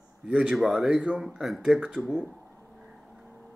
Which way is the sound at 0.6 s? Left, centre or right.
Centre.